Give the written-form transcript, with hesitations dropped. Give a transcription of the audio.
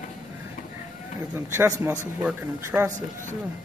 There's them chest muscles working them triceps too.